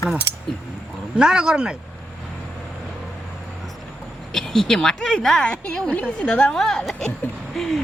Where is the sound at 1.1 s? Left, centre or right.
Centre.